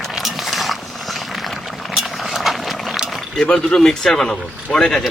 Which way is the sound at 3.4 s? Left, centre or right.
Centre.